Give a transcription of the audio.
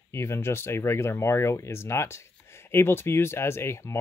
Even just a regular Mario is not able to be used as a